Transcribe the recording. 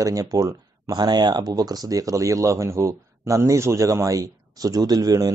എറിഞ്ഞപ്പോൾ മഹാനായ അബൂബക്കർ സിദ്ദീഖ് റളിയല്ലാഹു അൻഹു നന്ദി സൂചകമായി സുജൂദിൽ വീണു.